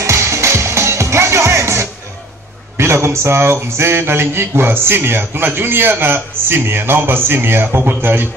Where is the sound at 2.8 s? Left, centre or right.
Right.